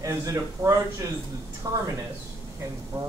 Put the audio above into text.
As it approaches the terminus, can